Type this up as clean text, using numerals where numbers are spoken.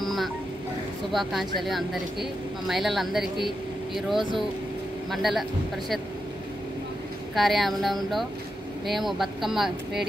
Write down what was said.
శుభాకాంక్షలు అందరికీ, మా మహిళలందరికీ. ఈరోజు మండల పరిషత్ కార్యాలయంలో మేము బతుకమ్మ వేడి.